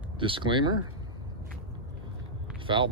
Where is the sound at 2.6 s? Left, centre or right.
Centre.